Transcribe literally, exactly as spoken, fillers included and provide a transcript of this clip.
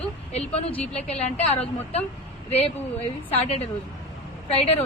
వెళ్ళిపో నువ్వు జీప్లోకి వెళ్ళి అంటే ఆ రోజు మొత్తం రేపు సాటర్డే రోజు, ఫ్రైడే రోజు.